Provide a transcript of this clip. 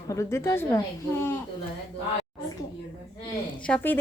হলুদ দিতে আসবে? সাপি।